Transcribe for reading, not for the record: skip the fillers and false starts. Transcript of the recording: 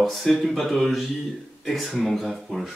C'est une pathologie extrêmement grave pour le cheval.